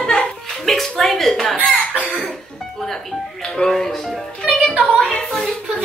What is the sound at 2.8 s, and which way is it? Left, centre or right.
Speech, centre.